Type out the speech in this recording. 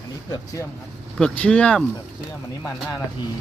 อันนี้เผือกเชื่อมครับ เผือกเชื่อม เผือกเชื่อมอันนี้มัน 5 นาที